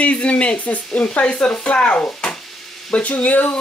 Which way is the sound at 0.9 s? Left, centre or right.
Left.